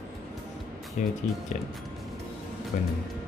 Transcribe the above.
เที่ยวที่ 7 เบอร์ 1